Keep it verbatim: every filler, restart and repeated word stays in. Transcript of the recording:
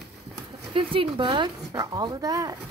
That's fifteen bucks for all of that?